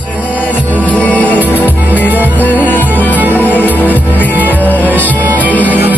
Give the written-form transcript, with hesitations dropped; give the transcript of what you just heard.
चैन भी मेरा दर्द भी मेरी आशिकी।